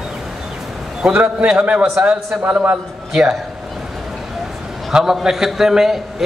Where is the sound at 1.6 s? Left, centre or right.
Right.